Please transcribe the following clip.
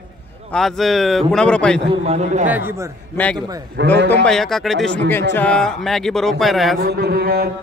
आज कुणाबरोबर पाहिजे? मॅगी. गौतम भैया काकडे देशमुख यांच्या मॅगी बरोबर पायरा आहे आज.